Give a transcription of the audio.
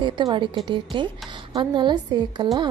சேர்த்து வடிகட்டியிருக்கேன், அதனால சேர்க்கல.